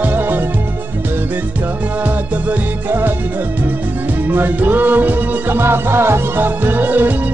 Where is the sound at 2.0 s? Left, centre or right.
Right.